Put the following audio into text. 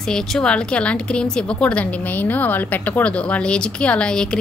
వేయచ్చు. వాళ్ళకి ఎలాంటి క్రీమ్స్ ఇవ్వకూడదండి, మెయిన్ వాళ్ళు పెట్టకూడదు. వాళ్ళ ఏజ్కి అలా ఏ క్రీమ్.